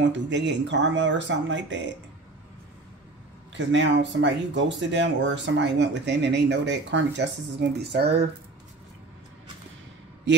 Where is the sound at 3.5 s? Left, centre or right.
Right.